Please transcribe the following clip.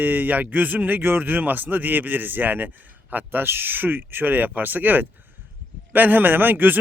Yani gözümle gördüğüm aslında diyebiliriz yani. Hatta şu şöyle yaparsak, evet. Ben hemen hemen gözüm